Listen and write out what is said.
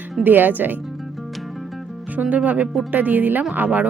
দেয়া যায়। সুন্দরভাবে পুরটা দিয়ে দিলাম। আবারও।